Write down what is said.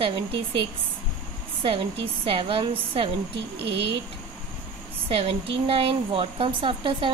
76, 77, 78, 79. What comes after